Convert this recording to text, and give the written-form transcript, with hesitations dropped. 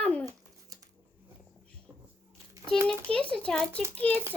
Чи не кисочка, а чи кисочка.